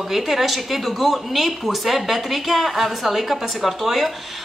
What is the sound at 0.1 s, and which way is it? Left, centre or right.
A woman's voice, centre.